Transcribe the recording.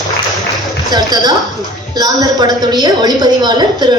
அடுத்ததா லாந்தர் படத்துடைய ஒளிப்பதிவாளர் திரு.